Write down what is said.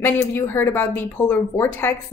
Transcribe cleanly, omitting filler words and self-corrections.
Many of you heard about the polar vortex.